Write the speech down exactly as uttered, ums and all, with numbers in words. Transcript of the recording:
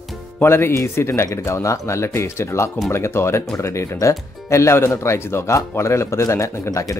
വളരെ ഈസി ആയിട്ട് ഉണ്ടാക്കിയെടുക്കാവുന്ന നല്ല ടേസ്റ്റ് ആയിട്ടുള്ള കുമ്പളങ്ങ തോരൻ ഇവിടെ റെഡി ആയിട്ടുണ്ട്. എല്ലാവരും ഒന്ന് ട്രൈ ചെയ്ത് നോക്കുക. വളരെ എളുപ്പത്തിൽ തന്നെ നിങ്ങൾക്ക് ഉണ്ടാക്കിയെടുക്കാം.